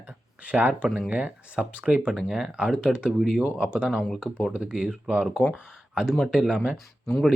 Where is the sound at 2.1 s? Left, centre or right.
Centre.